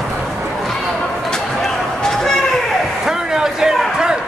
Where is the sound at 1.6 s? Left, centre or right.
Centre.